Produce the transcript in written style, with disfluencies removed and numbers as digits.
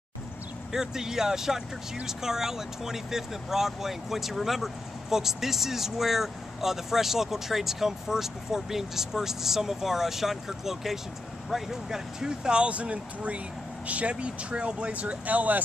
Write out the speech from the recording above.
Here at the Shottenkirk's Used Car Outlet, 25th and Broadway in Quincy. Remember, folks, this is where the fresh local trades come first before being dispersed to some of our Shottenkirk locations. Right here, we've got a 2003 Chevy Trailblazer LS.